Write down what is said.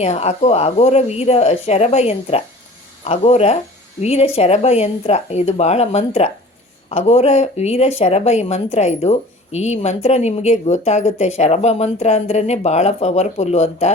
ಅಘೋರ ವೀರ ಶರಭ ಯಂತ್ರ, ಅಘೋರ ವೀರ ಶರಭ ಯಂತ್ರ ಇದು ಭಾಳ ಮಂತ್ರ. ಅಘೋರ ವೀರ ಶರಭ ಮಂತ್ರ ಇದು. ಈ ಮಂತ್ರ ನಿಮಗೆ ಗೊತ್ತಾಗುತ್ತೆ, ಶರಭ ಮಂತ್ರ ಅಂದ್ರೇ ಭಾಳ ಪವರ್ಫುಲ್ಲು ಅಂತ.